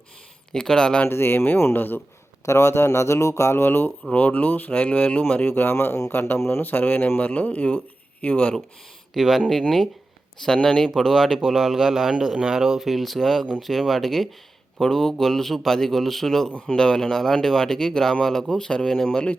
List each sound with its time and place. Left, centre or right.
0.5 s speech: centre
1.0 s speech: left
2.5 s speech: left
4.1 s speech: left
5.5 s speech: left
9.1 s speech: centre